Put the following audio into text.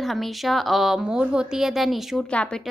हमेशा मोर होती है then issued capital.